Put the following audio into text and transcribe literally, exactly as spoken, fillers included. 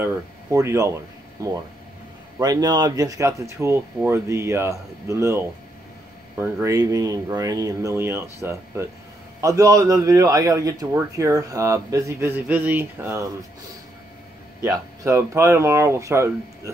Forty dollars more. Right now, I've just got the tool for the uh, the mill, for engraving and grinding and milling out stuff. But I'll do all another video. I gotta get to work here. Uh, busy, busy, busy. Um, yeah. So probably tomorrow we'll start.